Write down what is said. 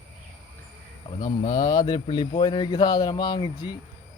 അപ്പോൾ നമ്മ അതിരപ്പള്ളി പോയതിനൊഴുക്കി സാധനം വാങ്ങിച്ച്.